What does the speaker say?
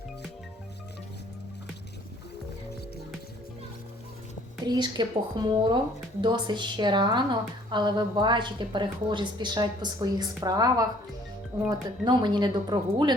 Трішки похмуро, досить ще рано, але ви бачите, перехожі спішать по своїх справах. От, ну, мені не до прогулянок.